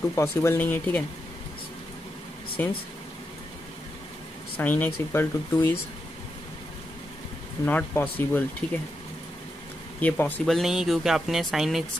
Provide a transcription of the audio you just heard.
2 possible नहीं है, ठीक है। Since sine x equal to 2 is not possible, ठीक है, ये पॉसिबल नहीं है क्योंकि आपने साइन एक्स।